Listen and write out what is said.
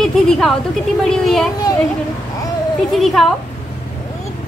तिथि दिखाओ तो कितनी बड़ी हुई है, तिथि दिखाओ।